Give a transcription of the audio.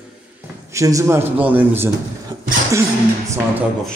İkinci mərtəbədə olan evimizin sanitar qovşağı.